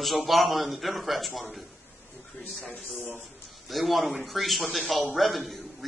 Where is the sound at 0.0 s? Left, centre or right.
Centre.